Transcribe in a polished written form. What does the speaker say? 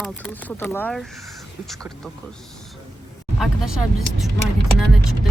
Altılı sodalar 3.49. Arkadaşlar, biz Türk marketinden de çıktık.